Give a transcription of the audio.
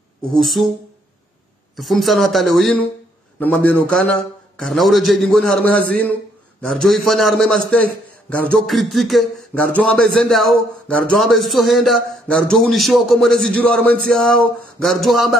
Uhusu mfumotsanu hata leo inu, namwambiyeni ukana, karina uredjei dingoni harumwa hazi inu, ngaridjo ifanya harumwa mastehi, ngaridjo critiquer, ngaridjo hamba ezendao, ngaridjo hamba ezitsohenda, ngaridjo hunishiwa Komori zidjiro harumwa entsi yahao, ngaridjo hamba